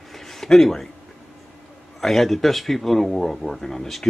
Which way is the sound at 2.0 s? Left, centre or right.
Centre.